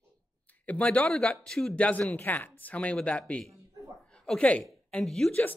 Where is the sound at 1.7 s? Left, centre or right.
Left.